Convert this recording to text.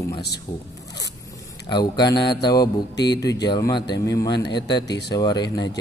Mashu. Au kana atawa bukti itu jalma teh miman eta ti sawarehna.